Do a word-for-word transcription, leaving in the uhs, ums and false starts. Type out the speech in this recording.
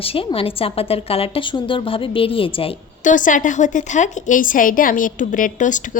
আসে, মানে চা পাতার কালারটা সুন্দরভাবে বেরিয়ে যায়। তো চাটা হতে থাক, এই সাইডে আমি একটু ব্রেড টোস্ট।